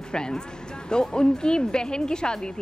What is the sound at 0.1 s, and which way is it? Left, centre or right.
Speech, left.